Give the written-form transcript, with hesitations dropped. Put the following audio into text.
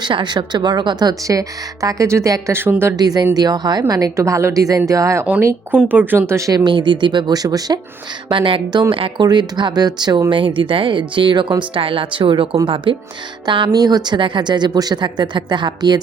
আর সবচেয়ে বড় কথা হচ্ছে তাকে যদি একটা সুন্দর ডিজাইন দেওয়া হয়, মানে একটু ভালো ডিজাইন দেওয়া হয়, অনেকক্ষণ পর্যন্ত সে মেহেদি দিবে বসে বসে, মানে একদম অ্যাকুরেটভাবে হচ্ছে ও মেহেদি দেয়, যেই রকম স্টাইল আছে ওই রকমভাবে। তা আমি হচ্ছে দেখা যায় যে বসে থাকতে থাকতে হাঁপিয়ে।